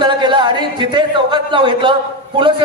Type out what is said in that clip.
केलं आणि तिथे चौकात नाव घेतलं पुन्हा.